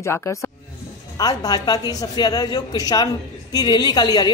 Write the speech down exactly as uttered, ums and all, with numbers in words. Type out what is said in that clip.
जाकर। आज भाजपा की सबसे ज्यादा जो किसान की रैली निकाली जा रही है।